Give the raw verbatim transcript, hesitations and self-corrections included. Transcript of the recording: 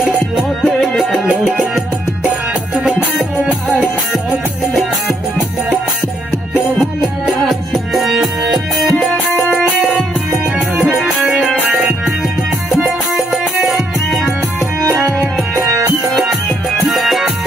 দিল কালো ছোকরা, হাসন ভালোবাসিল দিল কালো ভোমরা, হাসন ভালোবাসিল।